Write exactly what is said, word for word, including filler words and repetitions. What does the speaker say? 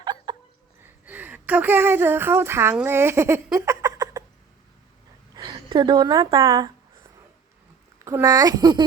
เขาแค่ให้เธอเข้าถังเอง เธอดูหน้าตา คุณนาย